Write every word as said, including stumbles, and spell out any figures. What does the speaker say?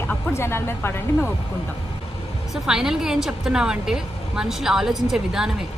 అప్పుడు జనాల మీద పడండి, మేము ఒప్పుకుంటాం. సో ఫైనల్గా ఏం చెప్తున్నామంటే మనుషులు ఆలోచించే విధానమే.